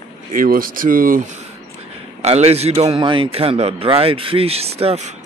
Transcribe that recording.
It was too, unless you don't mind kind of dried fish stuff.